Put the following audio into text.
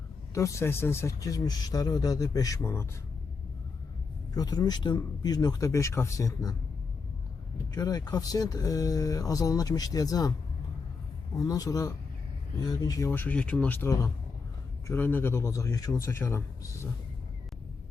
4.88 müştəri ödədi 5 manat. Götürmüşdüm 1.5 koefisiyentlə. Görək, koefisiyent azalana kimi işləyəcəm. Ondan sonra yəqin ki, yavaş-yavaş yekunlaşdıraram. Görək nə qədər olacaq, yekunu çəkərəm sizə.